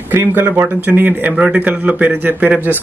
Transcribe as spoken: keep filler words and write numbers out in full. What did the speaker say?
Cream colour bottom chunni embroidery colour లో pair pair up.